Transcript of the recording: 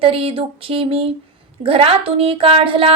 तरी दुःखी मी. घरातुनी काढला.